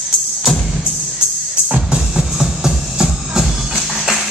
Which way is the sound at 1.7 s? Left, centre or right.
Right.